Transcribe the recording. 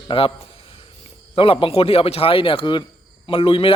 นะครับ สำหรับบางคนที่เอาไปใช้เนี่ยคือมันลุยไม่ได้